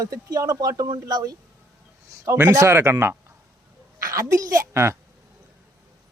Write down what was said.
சக்தியான பாட்டு ஒன்று இல்லை. மின்சார கண்ணா. அது இல்ல. ஆ.